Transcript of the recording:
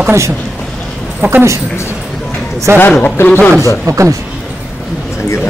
ఒక్క నిమిషం, ఒక్క నిమిషం సార్, ఒక్క నిమిషం సార్, ఒక్క నిమిషం.